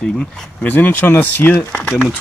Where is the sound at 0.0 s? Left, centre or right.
Centre.